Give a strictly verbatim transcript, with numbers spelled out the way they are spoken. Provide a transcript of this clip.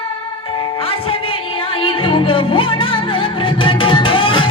अशा वेळी आई तू ग होणार प्रगट.